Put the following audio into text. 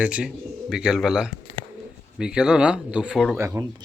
গেছি বিকেলবেলা, বিকেলও না দুপুর এখন।